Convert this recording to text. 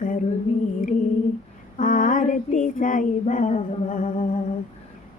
Arul Mere Aarthi Saibaba.